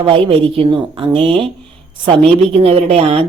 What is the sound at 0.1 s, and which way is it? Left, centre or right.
Speech, right.